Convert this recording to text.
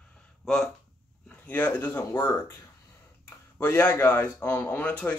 But yeah, it doesn't work. But yeah, guys, I want to tell you.